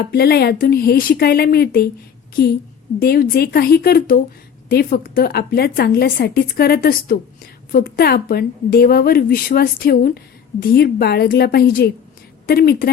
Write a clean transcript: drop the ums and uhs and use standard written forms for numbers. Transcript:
आपल्याला यातून हे शिकायला मिळते की देव जे काही करतो ते फक्त आपल्या चांगल्यासाठीच करत असतो. फक्त आपण देवावर विश्वास ठेवून धीर बाळगला पाहिजे. तर मित्रांनो.